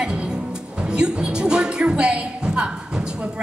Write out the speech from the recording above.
You need to work your way up to a